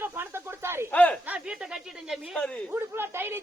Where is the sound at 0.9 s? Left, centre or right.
Left.